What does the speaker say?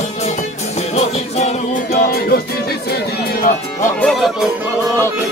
Sirotica ruka, još ti se dira, a Boga to.